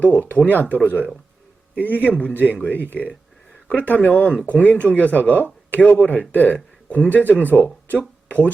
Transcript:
돈이 안 떨어져요. 이게 문제인 거예요, 이게. 그렇다면 공인중개사가 개업을 할 때 공제증서, 즉